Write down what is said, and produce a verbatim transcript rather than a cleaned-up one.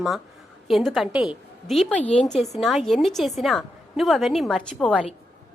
ఎందుకంటే దీప ఏం చేసినా ఎన్ని చేసినా నువ్వు అవన్నీ మర్చిపోవాలి.